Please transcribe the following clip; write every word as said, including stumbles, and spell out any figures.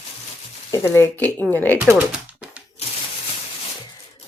ഇതിലേക്ക് ഇങ്ങനെ ഇട്ട് കൊടുക്കും.